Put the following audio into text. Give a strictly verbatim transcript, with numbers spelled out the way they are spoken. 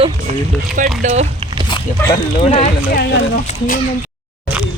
ಪಡ್ಡು.